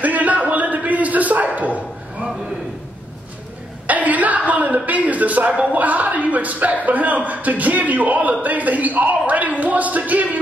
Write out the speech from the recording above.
Then you're not willing to be his disciple. And if you're not willing to be his disciple, well, how do you expect for him to give you all the things that he already wants to give you?